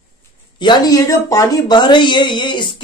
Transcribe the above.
यानी ये जो पानी बह रही है ये इसके।